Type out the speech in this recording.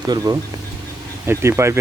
করব। একটি পাইপের।